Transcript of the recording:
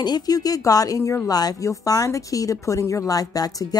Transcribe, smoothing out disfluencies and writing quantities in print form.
And if you get God in your life, you'll find the key to putting your life back together.